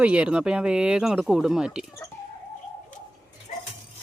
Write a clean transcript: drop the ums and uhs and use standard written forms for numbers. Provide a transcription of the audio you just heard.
വയ്യായിരുന്നു. അപ്പോൾ ഞാൻ വേഗം അങ്ങോട്ട് കൂടും മാറ്റി.